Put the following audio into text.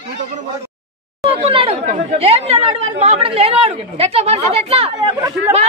ఏం లేనాడు వాడు, మాపడికి లేనాడు. ఎట్లా పరిస్థితి ఎట్లా?